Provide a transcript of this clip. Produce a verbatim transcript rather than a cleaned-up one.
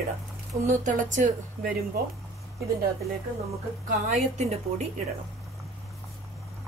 ഇടാം. ഒന്ന് തിളച്ച് വരുമ്പോൾ ഇതിന്റെ അകത്തിലേക്ക് നമുക്ക് കായത്തിന്റെ പൊടി ഇടണം.